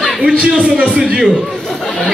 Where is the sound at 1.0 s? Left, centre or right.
Right.